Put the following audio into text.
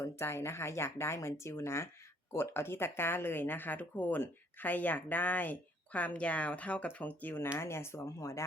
นใจนะคะ อยากได้เหมือนจิวนะ กดเอาที่ตะกร้าเลยนะคะ ทุกคน ใครอยากได้ความยาวเท่ากับของจิวนะเนี่ยสวมหัวได้